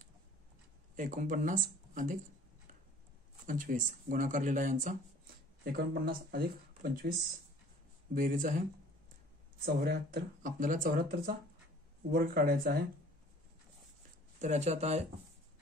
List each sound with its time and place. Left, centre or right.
0.9 s speech: right
3.4 s speech: right
9.8 s speech: right
14.4 s speech: right